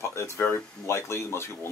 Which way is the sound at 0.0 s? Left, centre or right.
Left.